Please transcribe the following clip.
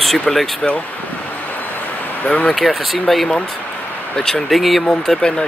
Superleuk spel. We hebben hem een keer gezien bij iemand. Dat je zo'n ding in je mond hebt en dat